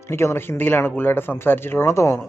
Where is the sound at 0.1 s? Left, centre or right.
Left.